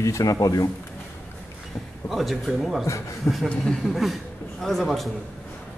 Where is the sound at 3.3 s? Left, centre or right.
Left.